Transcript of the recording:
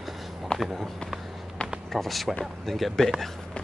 You know, I'd rather sweat than get bit.